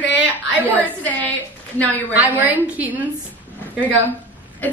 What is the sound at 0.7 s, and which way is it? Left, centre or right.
Speech, left.